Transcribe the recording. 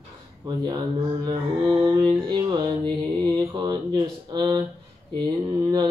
وجعلوا له من عباده جزءا. إن.